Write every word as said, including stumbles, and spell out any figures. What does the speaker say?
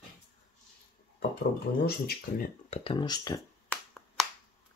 Попробую ножничками, потому что...